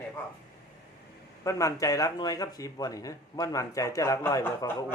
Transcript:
ไหนพ่อ เพิ่นมั่นใจหลักหน่วยกับ10บ่นี่ฮะมันมั่นใจแต่หลักร้อยบ่ข้อยก็